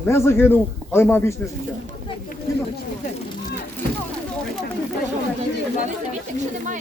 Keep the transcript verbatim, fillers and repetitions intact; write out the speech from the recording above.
Не загинув, але мав вічне життя.